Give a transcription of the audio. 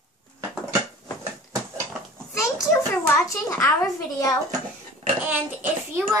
Thank you for watching our video, and if you